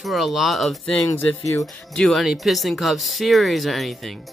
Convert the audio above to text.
For a lot of things if you do any Piston Cup series or anything.